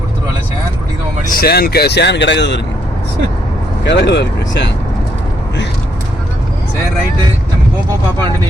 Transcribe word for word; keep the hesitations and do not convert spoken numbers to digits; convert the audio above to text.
கொடுத்துருவாள். Shane குட்டி தான் மடி. ஷேன் க- ஷேன் கிடக்குது பாருங்க, கிடக்குது இருக்கு ஷேன். சரி ரைட்டு, நம்ம போ போ பாப்பா ஆண்டனி.